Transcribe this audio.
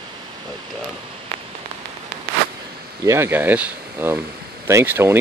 But yeah, guys, thanks, Tony.